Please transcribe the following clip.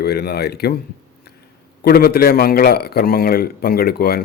വരുന്നതായിരിക്കും. കുടുംബത്തിലെ മംഗള കർമ്മങ്ങളിൽ പങ്കെടുക്കുവാൻ.